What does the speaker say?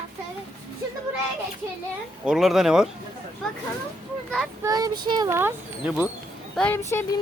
Şimdi buraya geçelim. Oralarda ne var? Bakalım, burada böyle bir şey var. Ne bu? Böyle bir şey.